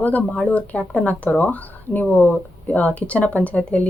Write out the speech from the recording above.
ಯಾವಾಗ ಮಾಳು ಅವ್ರು ಕ್ಯಾಪ್ಟನ್ ಆಗ್ತಾರೋ, ನೀವು ಕಿಚ್ಚನ ಪಂಚಾಯತಿಯಲ್ಲಿ.